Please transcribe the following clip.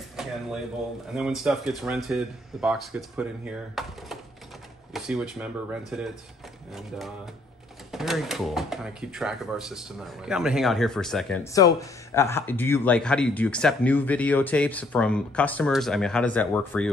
Hand labeled. And then when stuff gets rented, the box gets put in here. You see which member rented it, and very cool. Kind of keep track of our system that way. Yeah, I'm gonna hang out here for a second. So do you accept new videotapes from customers? I mean, how does that work for you?